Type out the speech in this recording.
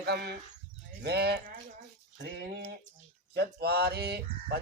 ఏకం ద్వే త్రీణి చత్వారి.